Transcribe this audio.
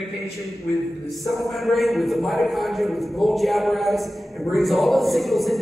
Communication with the cell membrane, with the mitochondria, with the Golgi apparatus, and brings all those signals into